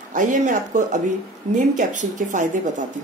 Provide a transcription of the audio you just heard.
आइए मैं आपको अभी नीम कैप्सूल के फायदे बताती हूँ।